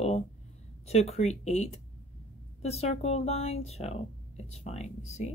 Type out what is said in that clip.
To create the circle line, so it's fine, see?